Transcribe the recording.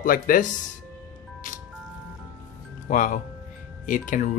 Like this. Wow, it can